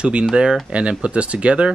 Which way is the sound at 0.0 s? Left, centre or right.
Right.